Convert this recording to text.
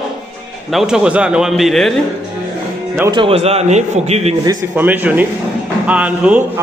Ndakuthokozani kwambiri eti, ndakuthokozani for giving this information anthu.